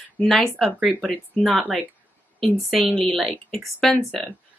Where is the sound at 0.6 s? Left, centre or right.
Centre.